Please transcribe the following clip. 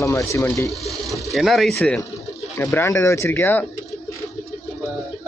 அரிசி மண்டி. என்ன rice brand எதாவது வச்சுருக்கியா?